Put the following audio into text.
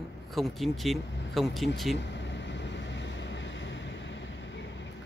099 099.